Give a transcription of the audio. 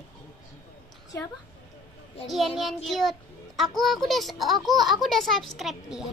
Siapa? Ian Ian Cute. Aku udah subscribe dia.